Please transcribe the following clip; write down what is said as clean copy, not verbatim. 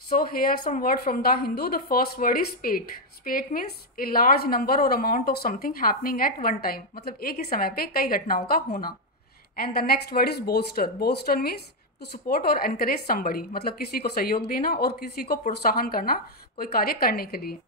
So here some word from the Hindu. The first word is spate. Spate means a large number or amount of something happening at one time. मतलब एक ही समय पे कई घटनाओं का होना। And the next word is bolster. Bolster means to support or encourage somebody. मतलब किसी को सहयोग देना और किसी को प्रोत्साहन करना कोई कार्य करने के लिए।